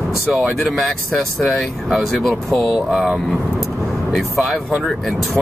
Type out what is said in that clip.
So I did a max test today. I was able to pull a 520.